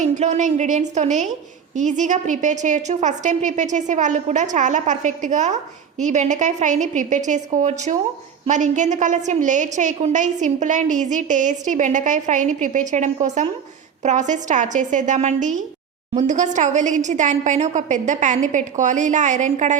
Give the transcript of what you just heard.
ఇంట్లో ఉన్న ఇంగ్రీడియంట్స్తోనే ఈజీగా ప్రిపేర్ చేయొచ్చు. First time prepare చేసే వాళ్ళు కూడా చాలా పర్ఫెక్ట్గా ఈ బెండకాయ ఫ్రైని ప్రిపేర్ చేసుకోవచ్చు. మరి ఇంకెందుకు ఆలస్యం, లేట్ చేయకుండా ఈ simple and easy tasty బెండకాయ ఫ్రైని ప్రిపేర్ చేయడం కోసం ప్రాసెస్ స్టార్ట్ చేసేద్దామండి. ముందుగా స్టవ్ వెలిగించి దానిపైన ఒక పెద్ద ప్యాన్ని పెట్టుకోవాలి. ఇలా ఐరన్ కడాయి.